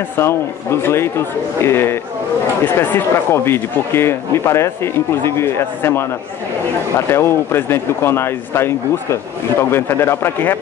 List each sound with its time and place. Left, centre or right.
0.2 s speech: left
7.1 s speech: left